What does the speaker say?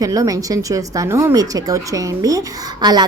లో మెన్షన్ చేస్తాను, మీరు చెక్అవుట్ చేయండి. అలా.